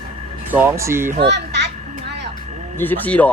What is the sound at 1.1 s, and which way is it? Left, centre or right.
Children playing, right.